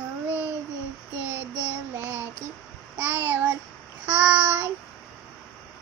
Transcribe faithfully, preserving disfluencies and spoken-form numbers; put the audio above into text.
Maggie, Diamond, Kai.